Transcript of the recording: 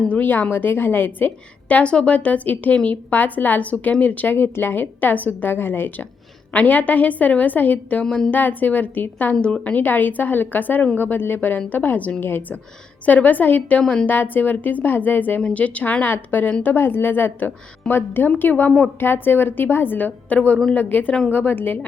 तांदूळ यामध्ये घालायचे. त्यासोबतच इथे मी 5 लाल सुक्या मिरच्या घेतल्या आहेत, त्यासुद्धा घालायच्या. आणि आता हे सर्व साहित्य मंद आचेवरती तांदूळ आणि डाळीचा हलकासा रंग बदलेपर्यंत भाजून घ्यायचं. सर्व साहित्य मंद आचेवरतीच भाजायचं आहे, म्हणजे छान आतपर्यंत भाजलं जातं. मध्यम किंवा मोठ्या आचेवरती भाजलं तर वरून लगेच रंग बदलेल.